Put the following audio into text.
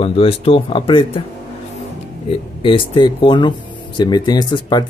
Cuando esto aprieta, este cono se mete en estas partes.